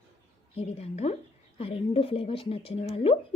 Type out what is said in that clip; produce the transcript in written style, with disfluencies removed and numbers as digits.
ఈ విధంగా ఆ రెండు ఫ్లేవర్స్ నచ్చని వాళ్ళు.